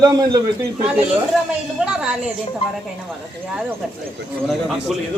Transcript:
ఇంట్లో పెట్టి వాళ్ళ ఇందిరమ్మ ఇల్లు కూడా రాలేదు ఇంతవరకు అయినా వాళ్ళకి, అది ఒకటి లేదు.